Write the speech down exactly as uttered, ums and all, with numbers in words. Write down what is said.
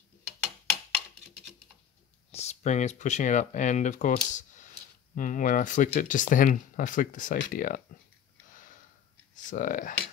Spring is pushing it up, and of course, when I flicked it just then, I flicked the safety out. So.